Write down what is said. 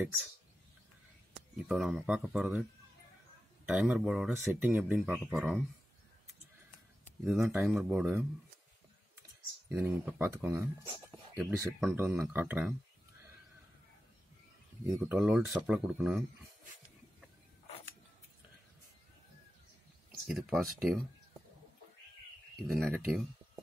இப்போ நாம் பார்க்க போகிறது டைமர் போர்டோட செட்டிங் எப்படின்னு பார்க்க போகிறோம். இதுதான் டைமர் போர்டு. இதை நீங்கள் இப்போ பார்த்துக்கோங்க, எப்படி செட் பண்ணுறதுன்னு நான் காட்டுறேன். இதுக்கு 12 வோல்ட் சப்ளை கொடுக்கணும். இது பாசிட்டிவ், இது நெகட்டிவ்.